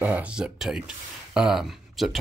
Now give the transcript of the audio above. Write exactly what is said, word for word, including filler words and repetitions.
uh, zip taped, um, zip